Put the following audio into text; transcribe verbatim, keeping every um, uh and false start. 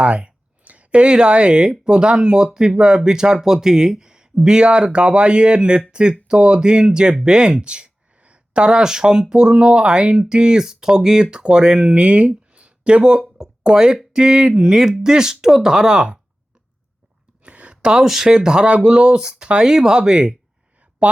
রায়। এই রায়ে প্রধান বিচারপতি বি আর গাভাইয়ের নেতৃত্বাধীন যে বেঞ্চ, তারা সম্পূর্ণ আইনটি স্থগিত করেননি, কেবল কয়েকটি নির্দিষ্ট ধারা, তাও সে ধারাগুলো স্থায়ীভাবে।